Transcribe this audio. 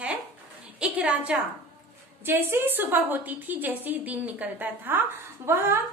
है। एक राजा जैसे ही सुबह होती थी, जैसे ही दिन निकलता था, वह